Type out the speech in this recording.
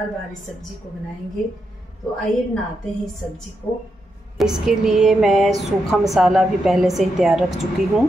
बार इस सब्जी को बनाएंगे। तो आइए बनाते हैं इस सब्जी को। इसके लिए मैं सूखा मसाला भी पहले से ही तैयार रख चुकी हूँ।